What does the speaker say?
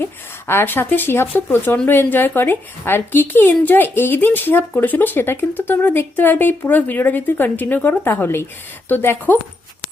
আর সাথে শিহাব তো প্রচন্ড এনজয় করে। আর কি কি এনজয় এই দিন শিহাব করেছিল সেটা কিন্তু তোমরা দেখতে পারবে এই পুরো ভিডিওটা যদি কন্টিনিউ করো তাহলেই। তো দেখো।